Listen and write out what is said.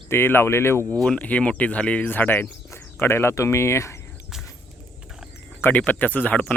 ते लावलेले उगवून ही मोठी झालेली झाडं आहेत. कडेला तुम्ही कढीपत्त्याचं झाड पण.